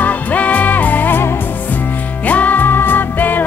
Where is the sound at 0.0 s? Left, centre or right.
Left.